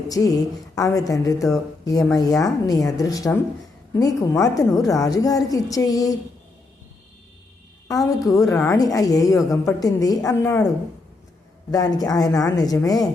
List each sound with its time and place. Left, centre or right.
0.1 s a woman's voice: centre
7.9 s a woman's voice: centre
11.7 s a woman's voice: centre